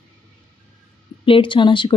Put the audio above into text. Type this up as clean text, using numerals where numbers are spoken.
Plate छान अशी.